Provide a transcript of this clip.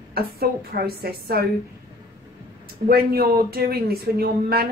A thought process. So when you're doing this, when you're